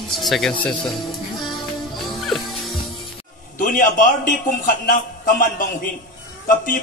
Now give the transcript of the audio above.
Second session. Tuni a birthday kum khatna kaman bang hin. Kapi.